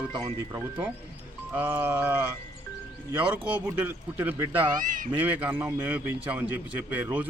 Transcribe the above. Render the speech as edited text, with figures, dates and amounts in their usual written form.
ఉంది ప్రభుత్వం. ఎవరికో పుట్టిన బిడ్డ మేమే కన్నాం, మేమే పెంచామని చెప్పే రోజు.